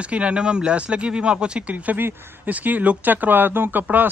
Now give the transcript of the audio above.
इसकी 9 mm less लगी हुई। मैं आपको इसकी करीब से भी इसकी लुक चेक करवा देता हूँ। कपड़ा।